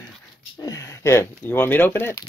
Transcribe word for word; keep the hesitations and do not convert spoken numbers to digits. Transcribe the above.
Here, you want me to open it?